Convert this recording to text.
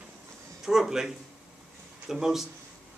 Probably the most